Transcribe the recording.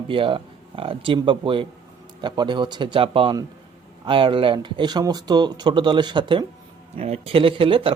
Zimbabwe, তারপরে হচ্ছে Japan, Ireland, এই সমস্ত ছোট দলের সাথে খেলে খেলে।